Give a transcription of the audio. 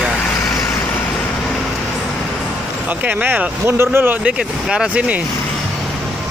Ya. Oke, Mel, mundur dulu dikit ke arah sini.